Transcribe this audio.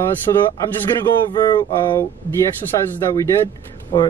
I'm just gonna go over the exercises that we did, or